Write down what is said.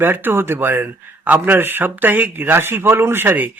ব্যর্থ হতে পারেন। আপনার সাপ্তাহিক রাশিফল অনুসারে।